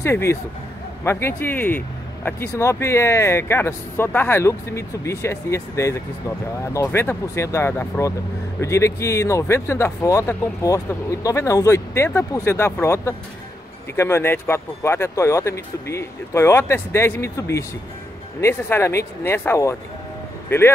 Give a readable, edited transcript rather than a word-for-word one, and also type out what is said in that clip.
Serviço. Mas que a gente aqui em Sinop é, cara, só dá Hilux e Mitsubishi S10 aqui em Sinop. 90% da frota. Eu diria que 90% da frota composta, 90 não, uns 80% da frota de caminhonete 4x4 é Toyota, Mitsubishi, Toyota S10 e Mitsubishi. Necessariamente nessa ordem. Beleza?